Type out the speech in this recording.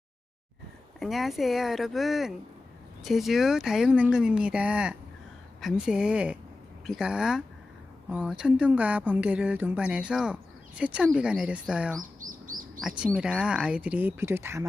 안녕하세요 여러분, 제주 다육능금입니다. 밤새 비가 천둥과 번개를 동반해서 세찬 비가 내렸어요. 아침이라 아이들이 비를 다